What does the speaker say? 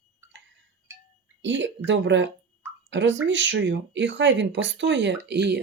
І добре розмішую, і хай він постоє і